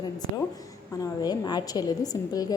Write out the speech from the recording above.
మనం అవేం యాడ్ చేయలేదు, సింపుల్గా.